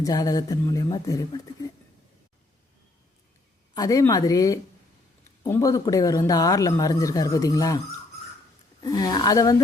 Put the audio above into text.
ஜாதகத்தின் மூலியமாக தெரியப்படுத்திக்கிறேன். அதே மாதிரி 9 குடைவர் வந்து 6ல் மறைஞ்சிருக்கார் பார்த்தீங்களா? அதை வந்து